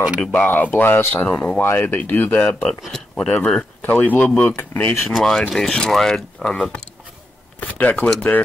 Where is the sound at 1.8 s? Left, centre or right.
Left.